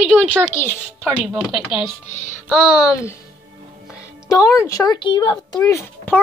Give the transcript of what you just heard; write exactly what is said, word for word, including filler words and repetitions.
Join Sharky's party real quick, guys. Um, darn, Sharky, you have three parties.